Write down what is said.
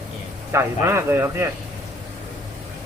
ใหญ่มากเลยครับเนี่ย